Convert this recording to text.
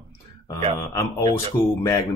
I'm old school Magnum.